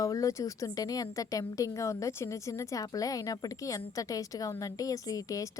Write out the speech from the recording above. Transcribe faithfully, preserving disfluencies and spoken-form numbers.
బౌల్లో చూస్తుంటేనే ఎంత టెంప్టింగ్ గా ఉందో. చిన్న చిన్న చేపలే అయినప్పటికీ ఎంత టేస్ట్ గా ఉందంటే అసలు ఈ టేస్ట్.